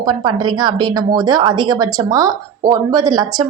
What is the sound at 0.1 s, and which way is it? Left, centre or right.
A woman's voice, centre.